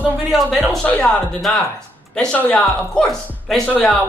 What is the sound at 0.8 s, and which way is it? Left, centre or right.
Speech, centre.